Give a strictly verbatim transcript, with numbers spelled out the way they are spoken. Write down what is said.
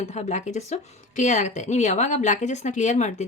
ಬ್ಲಾಕೇಜಸ್ಸು clear ಆಗುತ್ತೆ. ನೀವು ಯಾವಾಗ ಬ್ಲಾಕೇಜಸ್ನ ಕ್ಲಿಯರ್ ಮಾಡ್ತೀರಿ.